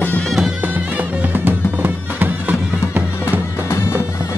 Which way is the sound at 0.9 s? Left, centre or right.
Right.